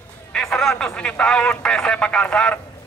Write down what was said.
Di 107 tahun PSM Makassar.